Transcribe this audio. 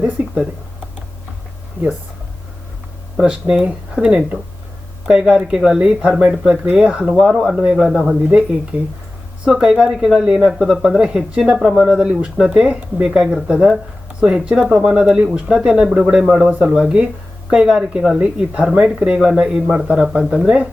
ಸಿಗ್ತದೆ. ಎಸ್, ಪ್ರಶ್ನೆ 18. ಕೈಗಾರಿಕೆಗಳಲ್ಲಿ ಥರ್ಮೈಟ್ ಪ್ರಕ್ರಿಯೆ ಹಲವಾರು ಅನ್ವಯಗಳನ್ನು ಹೊಂದಿದೆ, ಏಕೆ? ಸೊ ಕೈಗಾರಿಕೆಗಳಲ್ಲಿ ಏನಾಗ್ತದಪ್ಪ ಅಂದರೆ ಹೆಚ್ಚಿನ ಪ್ರಮಾಣದಲ್ಲಿ ಉಷ್ಣತೆ ಬೇಕಾಗಿರ್ತದೆ. ಸೊ ಹೆಚ್ಚಿನ ಪ್ರಮಾಣದಲ್ಲಿ ಉಷ್ಣತೆಯನ್ನು ಬಿಡುಗಡೆ ಮಾಡುವ ಸಲುವಾಗಿ ಕೈಗಾರಿಕೆಗಳಲ್ಲಿ ಈ ಥರ್ಮೈಟ್ ಕ್ರಿಯೆಗಳನ್ನು ಏನು ಮಾಡ್ತಾರಪ್ಪ ಅಂತಂದರೆ.